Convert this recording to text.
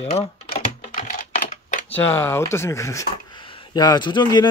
자, 어떻습니까? 야, 조종기는.